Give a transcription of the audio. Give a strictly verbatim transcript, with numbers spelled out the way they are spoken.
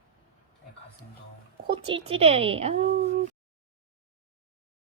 내 가슴도 코 찔찔해. 아우.